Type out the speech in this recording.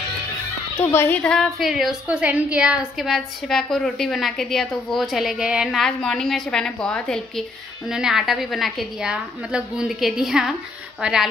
तो वही था, फिर उसको सेंड किया। उसके बाद शिवा को रोटी बना के दिया तो वो चले गए। एंड आज मॉर्निंग में शिवा ने बहुत हेल्प की, उन्होंने आटा भी बना के दिया, मतलब गूंद के दिया और आलू।